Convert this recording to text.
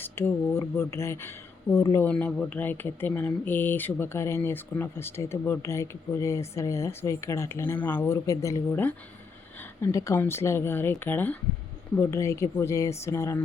First ఊరు బొడ్రాయి, ఊర్లో ఉన్న బొడ్రాయికి అయితే మనం ఏ శుభకార్యం చేసుకున్నా ఫస్ట్ అయితే బొడ్రాయికి పూజ చేస్తారు కదా. సో ఇక్కడ అట్లనే మా ఊరు పెద్దలు కూడా, అంటే కౌన్సిలర్ గారు ఇక్కడ బొడ్రాయికి పూజ చేస్తున్నారు.